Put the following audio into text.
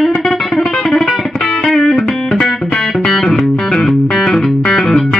(no speech)